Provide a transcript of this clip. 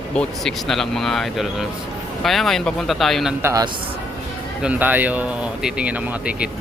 Boat 6 na lang mga idol. Kaya ngayon papunta tayo ng taas. Doon tayo titingin ng mga ticket.